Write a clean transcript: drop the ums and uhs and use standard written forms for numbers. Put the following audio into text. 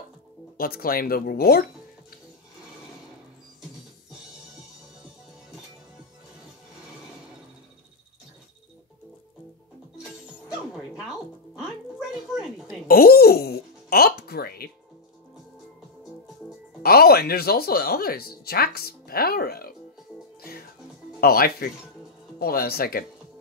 Let's claim the reward. Don't worry, pal. I'm ready for anything. Oh, upgrade. Oh, and there's also others. Jack Sparrow. Oh, I forgot. Hold on a second.